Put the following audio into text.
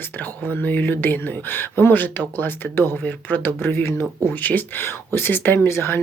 Застрахованою людиною. Ви можете укласти договір про добровільну участь у системі загального.